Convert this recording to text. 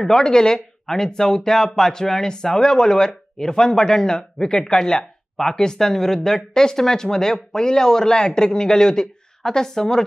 Dot गेले आणि चौथ्या, पाचव्या आणि सहाव्या बॉलवर इरफान पठाणनं विकेट काढल्या. पाकिस्तान विरुद्ध टेस्ट मॅच मध्ये पहिल्या ओव्हरला हॅट्रिक निघाली होती. आता समोर.